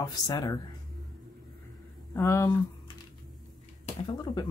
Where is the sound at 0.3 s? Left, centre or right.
Centre.